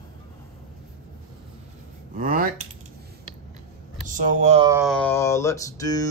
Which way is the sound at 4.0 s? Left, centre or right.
Right.